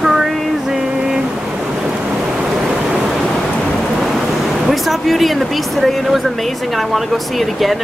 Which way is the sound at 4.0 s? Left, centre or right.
Centre.